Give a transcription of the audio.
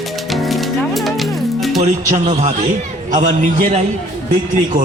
পরিচ্ছন্নভাবে আবার নিজেরাই বিক্রি।